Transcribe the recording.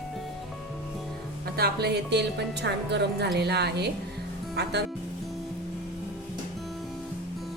आता आपलं हे तेल पण छान गरम झालेलं आहे. आता.